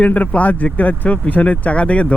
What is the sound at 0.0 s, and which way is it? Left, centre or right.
Speech, left.